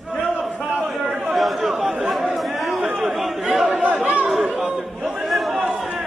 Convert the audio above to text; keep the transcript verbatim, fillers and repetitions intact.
Don't do it, Copter. Don't do it, Copter. Don't do it, Copter.